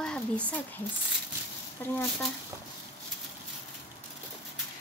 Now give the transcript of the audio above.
Wah, bisa guys. Ternyata.